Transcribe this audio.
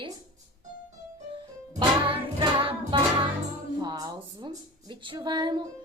Барабан. Паузу. Відчуваємо.